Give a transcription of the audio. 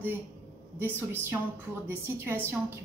Des solutions pour des situations qui